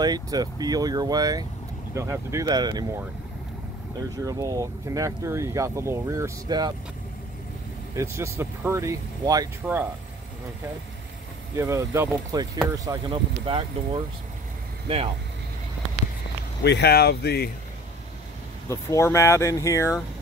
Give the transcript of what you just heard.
To feel your way. You don't have to do that anymore. There's your little connector. You got the little rear step. It's just a pretty white truck, okay? You have a double click here so I can open the back doors. Now, we have the floor mat in here.